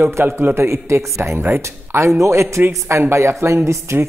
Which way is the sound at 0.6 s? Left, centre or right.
Right.